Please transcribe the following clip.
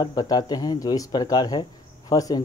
बताते हैं, जो इस प्रकार है। फर्स्ट।